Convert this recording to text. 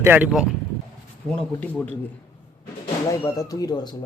அடிப்போம். பூனை குட்டி போட்டிருக்கு. நல்லா பார்த்தா தூக்கிட்டு வர சொல்லுவாங்க.